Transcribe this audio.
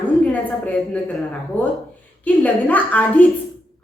जाणून घेण्याचा प्रयत्न करणार आहोत की लग्नाआधीच.